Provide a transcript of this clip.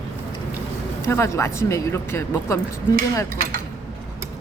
해가지고 아침에 이렇게 먹고 하면 든든할 것 같아.